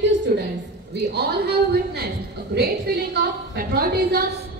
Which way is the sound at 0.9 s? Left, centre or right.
Right.